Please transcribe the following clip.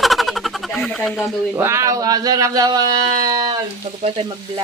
Dahil pa tayong gagawin. Wow, ang sarap naman! Bago pa tayo mag-vlog.